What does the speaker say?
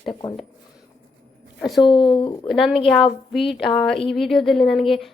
ತಗೊಂಡೆ. ಸೊ ನನಗೆ ಈ ವಿಡಿಯೋದಲ್ಲಿ ನನಗೆ.